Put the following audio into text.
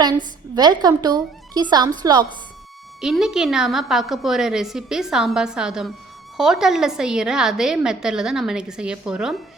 Friends, welcome to Kisam's vlogs. இன்றைக்கி நாம் பார்க்க போகிற ரெசிபி சாம்பார் சாதம். ஹோட்டலில் செய்கிற அதே மெத்தடில் தான் நம்ம இன்றைக்கி செய்ய போகிறோம்.